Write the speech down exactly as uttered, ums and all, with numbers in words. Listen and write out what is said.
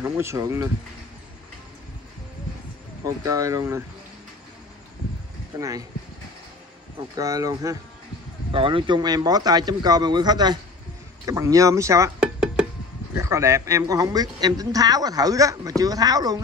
Không có sượng nè. Ok luôn nè. Cái này ok luôn ha. Rồi nói chung em bó tay chấm com quý khách đây. Cái bằng nhôm hay sao á, rất là đẹp. Em cũng không biết, em tính tháo thử đó mà chưa tháo luôn.